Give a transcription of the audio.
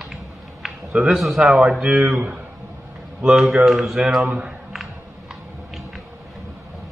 So this is how I do logos in them.